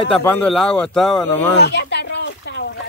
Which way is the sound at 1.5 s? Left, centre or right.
Left.